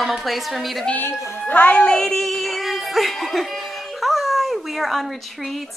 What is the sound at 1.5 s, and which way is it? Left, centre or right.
Speech, left.